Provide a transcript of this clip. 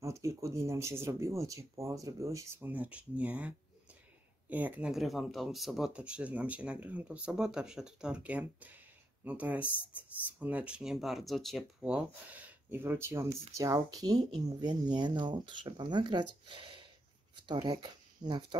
Od kilku dni nam się zrobiło ciepło, zrobiło się słonecznie. Ja jak nagrywam to w sobotę, przyznam się, nagrywam to w sobotę przed wtorkiem, no to jest słonecznie, bardzo ciepło. I wróciłam z działki i mówię, nie no, trzeba nagrać wtorek na wtorek.